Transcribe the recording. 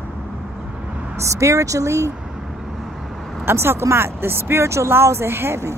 Spiritually, I'm talking about the spiritual laws in heaven.